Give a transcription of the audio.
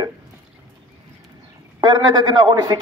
Παίρνετε την αγωνιστική.